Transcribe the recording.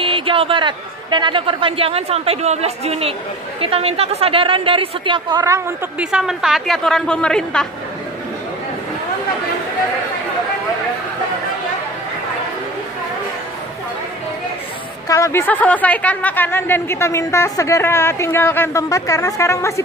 Jawa Barat dan ada perpanjangan sampai 12 Juni. Kita minta kesadaran dari setiap orang untuk bisa mentaati aturan pemerintah. Kalau bisa selesaikan makanan dan kita minta segera tinggalkan tempat karena sekarang masih